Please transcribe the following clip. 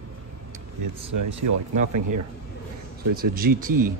It's you see like nothing here. So it's a GT.